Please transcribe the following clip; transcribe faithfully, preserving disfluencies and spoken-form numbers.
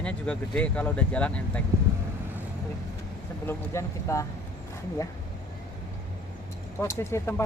Ini juga gede, kalau udah jalan enteng. Sebelum hujan kita ini ya. Posisi tempat.